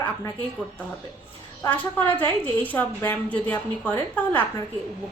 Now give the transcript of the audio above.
আপনাকেই করতে হবে। তো আশা করা যায় যে এইসব ব্যায়াম যদি আপনি করেন তাহলে আপনার কি।